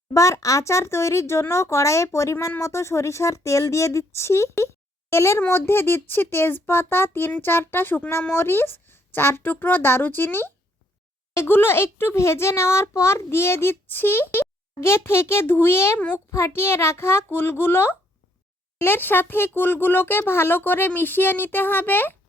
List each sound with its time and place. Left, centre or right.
0.1 s speech: left
16.0 s speech: centre
16.3 s speech: left